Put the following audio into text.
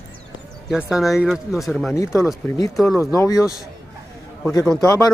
Ya están ahí los hermanitos, los primitos, los novios. Porque con toda mano.